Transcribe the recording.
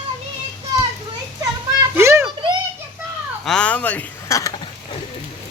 हा बघ.